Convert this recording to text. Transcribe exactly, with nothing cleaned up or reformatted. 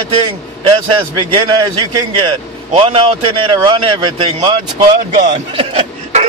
Thing that's as beginner as you can get. One alternator run everything. Mod squad gone.